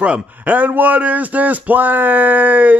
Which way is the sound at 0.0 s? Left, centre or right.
Right.